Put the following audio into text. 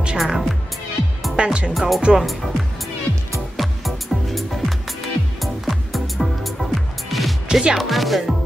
茶，拌成膏状。指甲花粉。